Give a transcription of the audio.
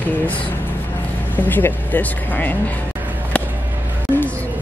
Cookies. I think we should get this kind.